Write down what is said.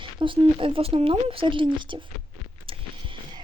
В основному все для нігтів.